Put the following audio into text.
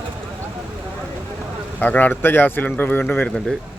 കാരണം അടുത്ത gas cylinder വീണ്ടും വരുന്നുണ്ട്.